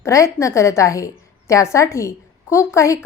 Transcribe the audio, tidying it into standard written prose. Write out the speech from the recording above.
प्रयत्न करत आहे. त्यासाठी खूप काही.